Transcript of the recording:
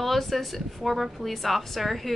Follows this former police officer who